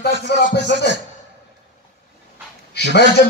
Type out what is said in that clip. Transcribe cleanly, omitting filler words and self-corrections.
Uitați-vă la PSD. Și mergem.